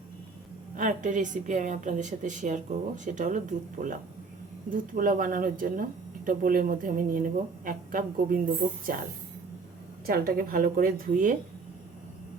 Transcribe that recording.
আর একটা রেসিপি আমি আপনাদের সাথে শেয়ার করব, সেটা হলো দুধ পোলাও। দুধ পোলাও বানানোর জন্য একটা বোলের মধ্যে আমি নিয়ে নেব 1 কাপ গোবিন্দভোগ চাল। চালটাকে ভালো করে ধুয়ে।